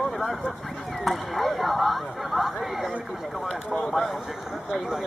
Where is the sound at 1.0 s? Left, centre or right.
Centre.